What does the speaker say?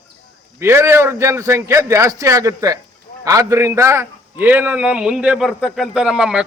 ಬೇರೆಯವ್ರ ಜನಸಂಖ್ಯೆ ಜಾಸ್ತಿ ಆಗುತ್ತೆ. ಆದ್ದರಿಂದ ಏನು ನಮ್ಮ ಮುಂದೆ ಬರ್ತಕ್ಕಂಥ ನಮ್ಮ.